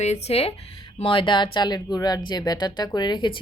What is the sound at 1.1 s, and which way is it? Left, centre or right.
Speech, left.